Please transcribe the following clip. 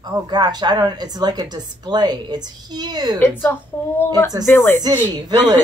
Oh gosh, it's like a display. It's huge. It's a whole village. City, village.